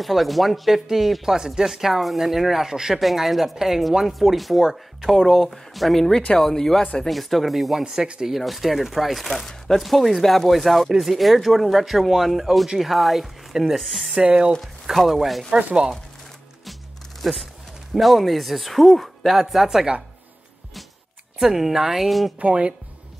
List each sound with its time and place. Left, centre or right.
0.0 s speech: centre
1.3 s speech: centre
3.0 s speech: centre
7.1 s speech: centre
14.2 s chopping: right
14.6 s speech: centre
15.5 s chopping: right
17.2 s speech: centre
21.4 s speech: centre
22.4 s chopping: right